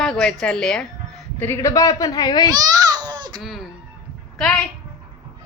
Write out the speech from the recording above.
भागवायचं चालले हा. तर इकडं बाळ पण हाय होय. काय?